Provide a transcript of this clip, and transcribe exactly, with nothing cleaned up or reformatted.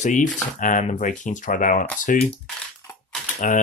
Received, and I'm very keen to try that out too. Uh,